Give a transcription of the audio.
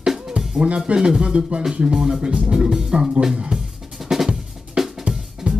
On appelle le vin de palme chez moi, on appelle ça le kangoya.